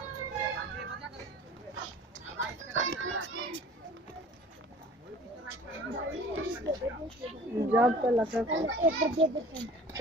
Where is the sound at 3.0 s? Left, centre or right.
Right.